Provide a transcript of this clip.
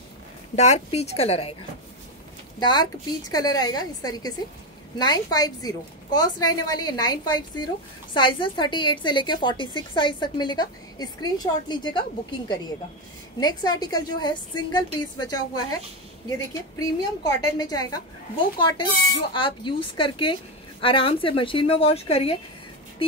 Dark peach colour आएगा, dark peach colour आएगा इस तरीके से। 950 कॉस्ट रहने वाली है, 950। साइजेस 38 से लेके 46 साइज तक मिलेगा। स्क्रीनशॉट लीजिएगा, बुकिंग करिएगा। नेक्स्ट आर्टिकल जो है सिंगल पीस बचा हुआ है, ये देखिए प्रीमियम कॉटन में जाएगा। वो कॉटन जो आप यूज करके आराम से मशीन में वॉश करिए।